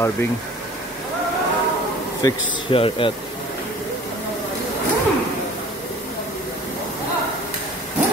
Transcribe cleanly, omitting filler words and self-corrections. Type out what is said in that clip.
Are being fixed here at.